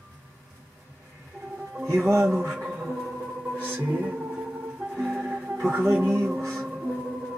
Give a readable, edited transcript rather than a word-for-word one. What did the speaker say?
Иванушка свет поклонился.